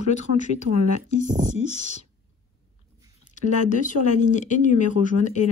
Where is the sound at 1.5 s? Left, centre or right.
Left.